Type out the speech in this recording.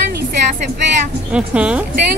Y se hace fea. Tengo